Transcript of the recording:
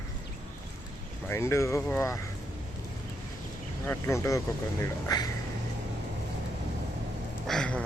Mind అట్లా ఉంటుంది ఒక్కొక్కరిది. ఇక్కడ.